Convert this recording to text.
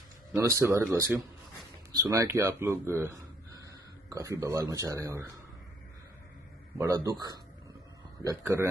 नमस्ते भारतवासियों, सुना है कि आप लोग काफी बवाल मचा रहे हैं और बड़ा दुख व्यक्त कर रहे हैं।